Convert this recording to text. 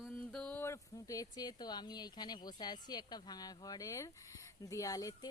সুন্দর ফুটেছে। তো আমি এইখানে বসে আছি একটা ভাঙা ঘরের দেয়ালেতে।